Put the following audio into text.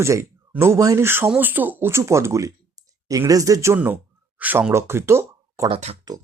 অনুযায়ী নৌবাহিনীর সমস্ত উঁচু পদগুলি ইংরেজদের জন্য সংরক্ষিত করা থাকত।